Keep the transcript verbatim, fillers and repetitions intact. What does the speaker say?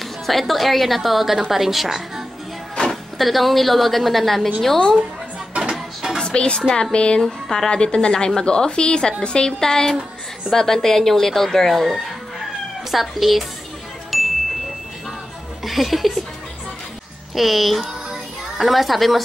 So, itong area na to, ganun pa rin siya. Talagang niluwagan muna namin yung space namin para dito na lang kayo mag-office. At the same time, babantayan yung little girl. What's up, please? Hey. Ano masabi mo?